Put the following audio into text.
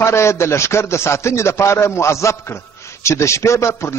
یې د لښکر د ساتنې لپاره موظف کړ چې د شپې به پر.